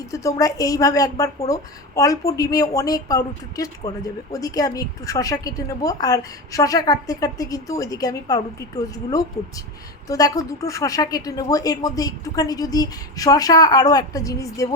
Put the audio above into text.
কিন্তু তোমরা এইভাবে একবার করো, অল্প ডিমে অনেক পাউরুটি টেস্ট করা যাবে। ওদিকে আমি একটু শশা কেটে নেবো, আর শশা কাটতে কাটতে কিন্তু ওইদিকে আমি পাউরুটি টোস্টগুলোও করছি। তো দেখো দুটো শশা কেটে নেবো, এর মধ্যে একটুখানি যদি শশা আরও একটা জিনিস দেবো।